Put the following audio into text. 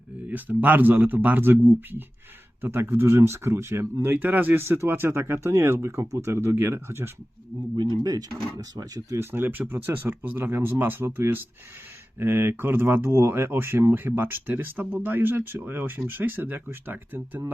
Jestem bardzo, ale to bardzo głupi. To tak w dużym skrócie. No i teraz jest sytuacja taka, to nie jest mój komputer do gier, chociaż mógłby nim być, kurde, słuchajcie, tu jest najlepszy procesor, pozdrawiam z Maslo, tu jest Core 2 Duo E8 chyba 400 bodajże, czy E8 600, jakoś tak, ten.